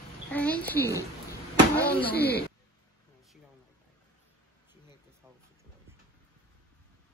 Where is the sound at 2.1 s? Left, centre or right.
Left.